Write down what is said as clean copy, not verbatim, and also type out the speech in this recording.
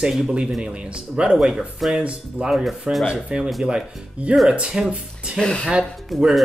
Say you believe in aliens. Right away, your friends, a lot of your friends, your family be like, you're a tin hat wearer.